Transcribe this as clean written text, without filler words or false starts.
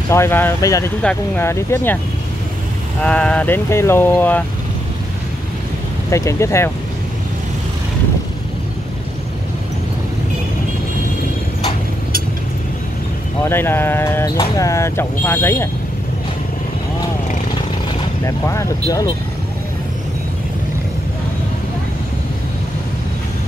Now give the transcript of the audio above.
Rồi và bây giờ thì chúng ta cùng đi tiếp nha. Đến cái lô cây cảnh tiếp theo. Ở đây là những chậu hoa giấy này. Đó, đẹp quá, rực rỡ luôn.